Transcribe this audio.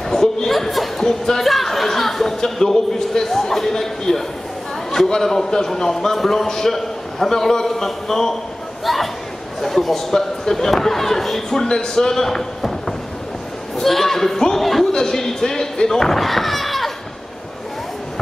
Premier contact, j'imagine qu'en termes de robustesse, c'est Elena qui aura l'avantage. On est en main blanche. Hammerlock maintenant. Ça commence pas très bien pour Camille. Full Nelson. On se dégage avec beaucoup d'agilité. Et non.